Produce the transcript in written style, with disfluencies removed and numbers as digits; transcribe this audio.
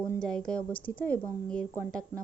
কোন জায়গায় অবস্থিত এবং এর কন্টাক্ট।